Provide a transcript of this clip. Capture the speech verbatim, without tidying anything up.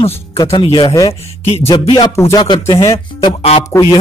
कथन यह है कि जब भी आप पूजा करते हैं तब आपको यह।